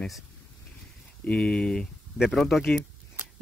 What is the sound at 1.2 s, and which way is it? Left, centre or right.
Speech, centre.